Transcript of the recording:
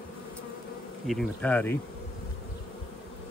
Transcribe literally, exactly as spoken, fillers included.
Eating the patty.